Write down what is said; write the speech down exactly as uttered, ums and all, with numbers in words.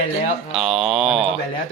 นแล้ว อ๋อ เขาแบนแล้ว